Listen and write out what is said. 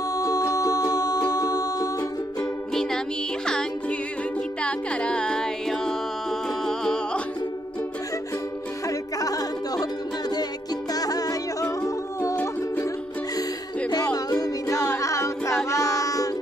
南半球北からよ。はるか遠くまで来たよ。でも海の青さは。